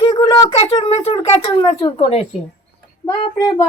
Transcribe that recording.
কিগুলো ক্যাচুর mature ক্যাচুর mature করেছে, বাপরে।